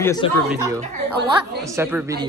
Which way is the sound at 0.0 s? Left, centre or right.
Centre.